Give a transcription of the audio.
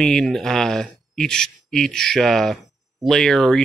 Each layer or